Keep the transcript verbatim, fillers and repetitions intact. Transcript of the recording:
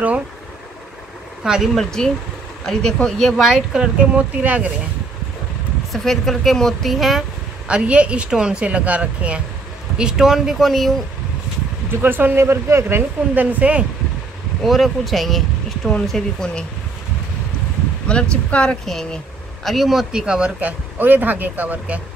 थारी मर्जी। और ये देखो ये वाइट कलर के मोती लग रहे हैं, सफ़ेद कलर के मोती हैं और ये स्टोन से लगा रखे हैं। स्टोन भी कोनी यू जुकर सोने पर क्यों एक रहे कुंदन से और कुछ है, ये स्टोन से भी कोनी, मतलब चिपका रखे हैं ये। और ये मोती का वर्क है और ये धागे का वर्क है।